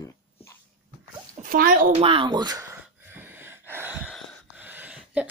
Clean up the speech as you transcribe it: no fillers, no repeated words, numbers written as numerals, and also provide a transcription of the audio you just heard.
Final round. Let's